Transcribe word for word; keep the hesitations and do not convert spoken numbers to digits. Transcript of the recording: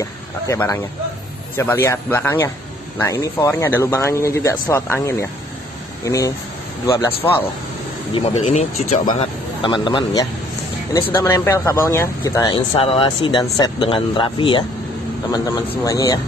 Oke barangnya. Coba lihat belakangnya. Nah, ini powernya ada lubang anginnya juga, slot angin ya. Ini dua belas volt. Di mobil ini cocok banget teman-teman ya. Ini sudah menempel kabelnya, kita instalasi dan set dengan rapi ya teman-teman semuanya ya.